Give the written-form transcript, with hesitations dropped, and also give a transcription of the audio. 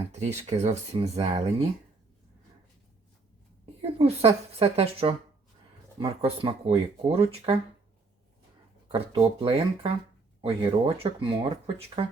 Трішки зовсім зелені. І, ну, все те, що Марко смакує. Курочка, картоплинка, огірочок, морквочка.